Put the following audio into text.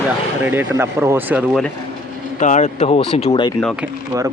Ready ആയിട്ടുണ്ട്. Upper ഹോസ് അതുപോലെ താഴത്തെ ഹോസും ചൂടായിട്ടുണ്ട്. ഓക്കെ, വേറെ.